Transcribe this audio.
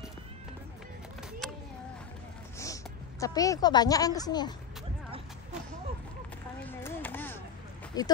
Tapi kok banyak yang kesini ya? Itu.